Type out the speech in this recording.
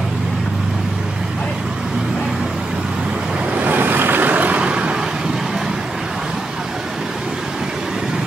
(no speech)